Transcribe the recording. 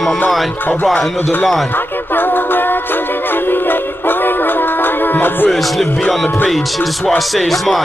My mind, I write another line. My words live beyond the page, it's what I say is mine.